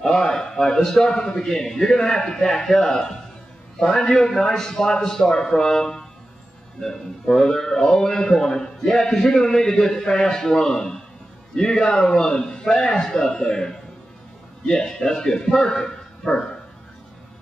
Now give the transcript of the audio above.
All right, let's start from the beginning. You're going to have to back up. Find you a nice spot to start from. Further, all the way in the corner. Yeah, because you're going to need a good fast run. You got to run fast up there. Yes, that's good. Perfect, perfect.